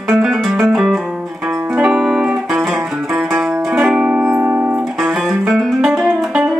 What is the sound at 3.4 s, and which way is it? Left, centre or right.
Music, centre.